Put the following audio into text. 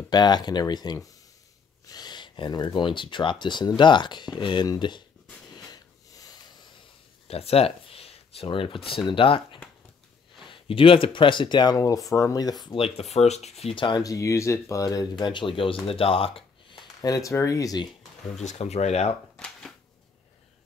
Back and everything. And we're going to drop this in the dock, and that's that. So we're going to put this in the dock. You do have to press it down a little firmly, like the first few times you use it, but it eventually goes in the dock, and it's very easy. It just comes right out.